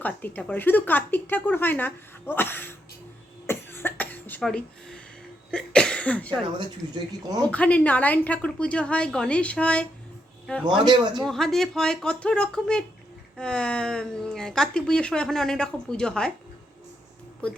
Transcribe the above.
কার্তিক ঠাকুর হয়। শুধু কার্তিক ঠাকুর হয় না, সরি সরি, আমাদের চুইটা কি কম? ওখানে নারায়ণ ঠাকুর পুজো হয়, গণেশ হয়, মহাদেব আছে। মহাদেব হয়, কত রকমের। কার্তিক পুজোর সময় ওখানে অনেক রকম পুজো হয়।